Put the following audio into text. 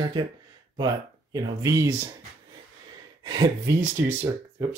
Circuit, but you know, these two circuits,